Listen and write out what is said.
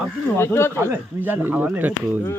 তুমি অত খাবে, তুমি যা খাওয়ালে। কই?